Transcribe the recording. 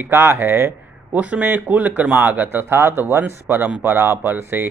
है उसमें कुल क्रमागत अर्थात वंश परंपरा पर से।